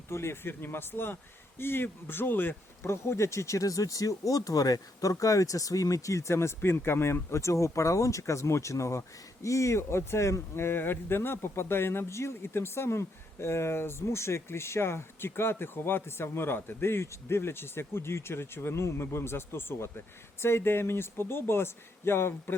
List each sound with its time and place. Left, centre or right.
0.1 s speech: left
2.8 s speech: left
6.3 s speech: left